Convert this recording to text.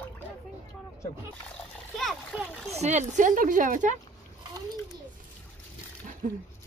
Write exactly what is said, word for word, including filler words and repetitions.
سیل سیل تو کجا بچه؟